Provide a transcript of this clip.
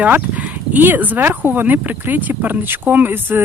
І зверху вони прикриті парничком із